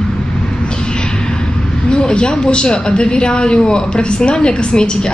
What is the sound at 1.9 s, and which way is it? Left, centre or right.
A woman's voice, left.